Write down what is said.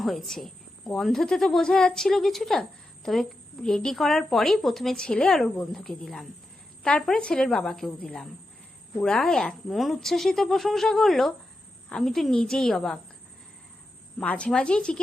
হয়েছে। গন্ধতে তো বোঝা যাচ্ছিল কিছুটা, তবে রেডি করার পরেই প্রথমে ছেলে আর ওর বন্ধুকে দিলাম, তারপরে ছেলের বাবাকেও দিলাম। ওরা এমন উচ্ছ্বাসিত প্রশংসা করলো, আমি তো নিজেই অবাক। মাঝে মাঝেই চিকেন।